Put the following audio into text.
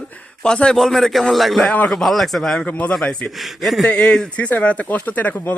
পাশায় বল মেরে কেমন লাগলো? ভাই, আমার খুব ভালো লাগছে ভাই, আমি খুব মজা পাইছি। এতে এই সিসে বেড়াতে কষ্ট, এটা খুব মজা।